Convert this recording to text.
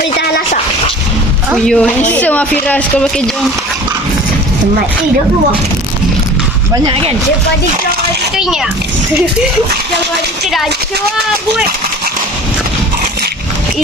Boleh tahan lasak. Oh yo, handsome lah Firas kalau pakai jam. Semat. Eh, dia keluar. Banyak kan? Daripada jam hari tu ingat tak? Jam hari tu dah hancur lah buat.